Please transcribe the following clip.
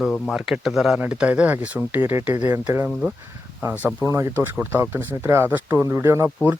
Market ದರ ನಡೀತಾ ಇದೆ, ಹಾಗೆ ಶುಂಠಿ ರೇಟ್ ಇದೆ ಅಂತೇಳಿ ಒಂದು ಸಂಪೂರ್ಣವಾಗಿ ತೋರಿಸ್ಕೊಡ್ತಾ ಹೋಗ್ತೀನಿ ಸ್ನೇಹಿತರೆ. ಆದಷ್ಟು ಒಂದು ವಿಡಿಯೋನ ಪೂರ್ತಿ.